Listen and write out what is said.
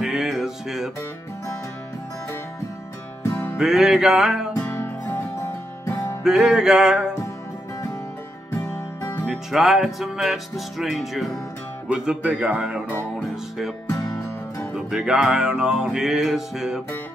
His hip. Big iron, big iron. And he tried to match the stranger with the big iron on his hip, the big iron on his hip.